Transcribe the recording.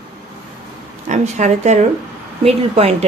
আমি 13.5-র মিডল পয়েন্টটা।